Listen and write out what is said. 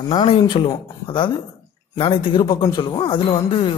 நாணயம்னு சொல்லுவோம், அதாவது நாணயத்துக்கு இரு பக்கம்னு சொல்லுவோம். அதில் வந்து.